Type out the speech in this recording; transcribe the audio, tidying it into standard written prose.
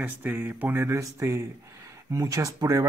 Poner muchas pruebas.